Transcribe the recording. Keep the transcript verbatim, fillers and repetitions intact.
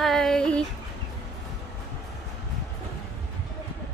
Bye.